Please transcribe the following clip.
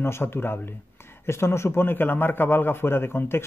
No saturable. Esto no supone que la marca valga fuera de contexto.